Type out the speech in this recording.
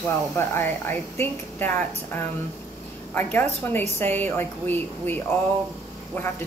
Well, but I think that, I guess when they say, like, we all will have to